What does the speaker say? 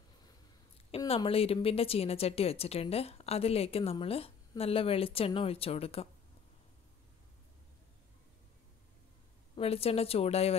ഇനി നമ്മൾ ഇരുമ്പിന്റെ ചീനച്ചട്ടി വെച്ചിട്ടുണ്ട്. അതിലേക്ക് നമ്മൾ നല്ല വെളിച്ചെണ്ണ ഒഴിച്ചു കൊടുക്കാം. വെളിച്ചെണ്ണ ചൂടായി.